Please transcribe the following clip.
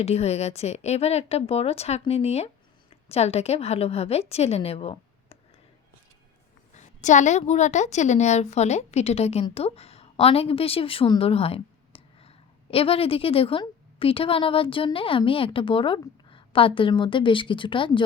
Ready হয়ে গেছে। এবার একটা বড় ছাঁকনি নিয়ে চালটাকে ভালোভাবে চেলে নেব। চালের গুঁড়াটা চেলে নেওয়ার ফলে পিঠেটা কিন্তু অনেক বেশি সুন্দর হয়। এবার এদিকে দেখুন, পিঠে বানাবার জন্যে আমি একটা বড় পাত্রের মধ্যে বেশ কিছুটা জল।